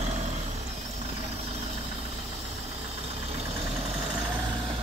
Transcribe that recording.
(no speech)